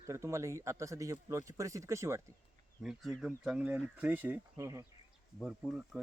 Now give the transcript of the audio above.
तर तुम्हाला ही आता सध्या ही प्लॉटची परिस्थिती कशी वाटते? मिरची एकदम चांगली आणि फ्रेश आहे. भरपूर.